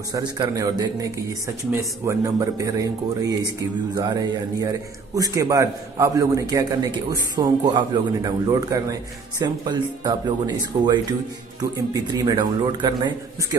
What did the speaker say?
Search करने और देखने कि ये सच में 1 नंबर पे रैंक हो रही है, इसके व्यूज आ रहे हैं या नहीं आ रहे। उसके बाद आप लोगों ने क्या करना है कि उस सॉन्ग को आप लोगों ने डाउनलोड करना है। सिंपल आप लोगों ने इसको Y2 MP3 में डाउनलोड करना है। उसके